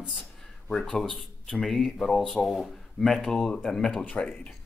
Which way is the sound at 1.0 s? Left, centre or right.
Centre.